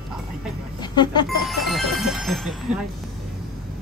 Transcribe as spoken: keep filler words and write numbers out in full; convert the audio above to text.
はい。